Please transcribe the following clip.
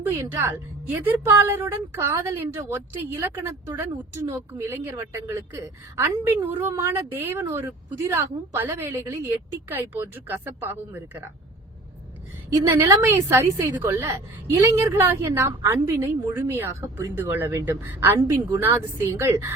என்றால் எதிர்ப்பாளருடன் காதல் என்ற ஒற்றை இலக்கணத்துடன் உற்று நோக்கும் இளைஞர் வட்டங்களுக்கு அன்பின் உருவமான தேவன் ஒரு புதிராகவும் பல வேளைகளில் எட்டிக்காய் போன்று கசப்பாகவும் இருக்கிறார். இந்த நிலைமையை சரி செய்து கொள்ள இளைஞர்களாகிய நாம் அன்பினை முழுமையாக புரிந்து கொள்ள வேண்டும். அன்பின் குணாதிசயங்கள்.